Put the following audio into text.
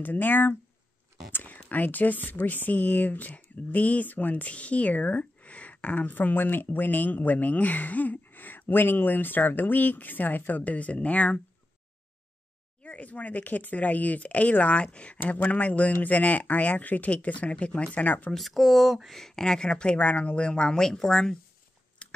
In there. I just received these ones here from Winning Loomstar of the Week, so I filled those in there. Here is one of the kits that I use a lot. I have one of my looms in it. I actually take this when I pick my son up from school, and I kind of play around on the loom while I'm waiting for him.